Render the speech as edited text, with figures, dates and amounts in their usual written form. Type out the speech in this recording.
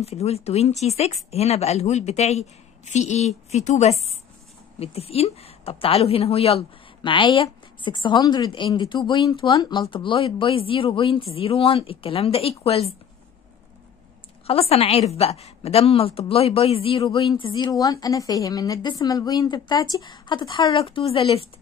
في ال whole 26. هنا بقى ال whole بتاعي في إيه؟ في 2 بس. متفقين؟ طب تعالوا هنا اهو، يلا معايا 602.1 multiplied by 0.01، الكلام ده equals. خلاص أنا عارف بقى، ما دام multiply by 0.01 أنا فاهم ان ال decimal point بتاعتي هتتحرك to the left.